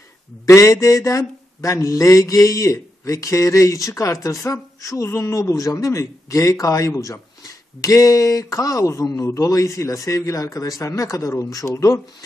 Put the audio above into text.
BD'den ben LG'yi ve KR'yi çıkartırsam şu uzunluğu bulacağım değil mi? GK'yı bulacağım. GK uzunluğu dolayısıyla sevgili arkadaşlar ne kadar olmuş oldu?